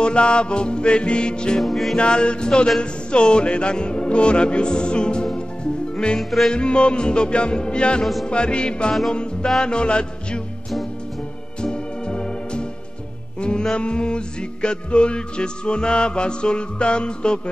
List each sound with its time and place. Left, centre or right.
0.0 s music: centre
1.6 s music: centre
2.0 s music: centre
8.0 s music: centre
8.3 s music: centre
11.6 s organ: centre
13.4 s music: centre